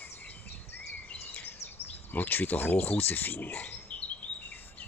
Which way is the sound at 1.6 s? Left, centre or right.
Left.